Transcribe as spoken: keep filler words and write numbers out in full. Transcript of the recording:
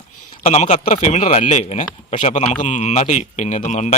അപ്പം നമുക്ക് അത്ര ഫെമിലർ അല്ലേ ഇവന്. പക്ഷേ അപ്പം നമുക്ക് നന്നായിട്ട് പിന്നെ ഇതൊന്നും.